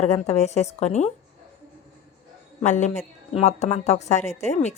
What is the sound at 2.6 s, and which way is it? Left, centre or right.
A woman's voice, left.